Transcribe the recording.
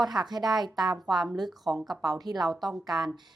ก็ถักให้ได้ตามความลึกของกระเป๋าที่เราต้องการ